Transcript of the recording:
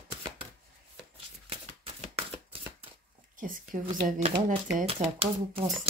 Qu'est-ce que vous avez dans la tête? À quoi vous pensez?